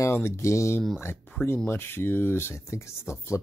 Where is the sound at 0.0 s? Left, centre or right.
Centre.